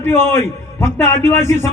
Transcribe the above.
હોય, ફક્ત આદિવાસી.